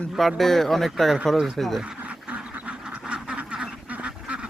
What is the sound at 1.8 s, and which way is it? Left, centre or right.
Duck, centre.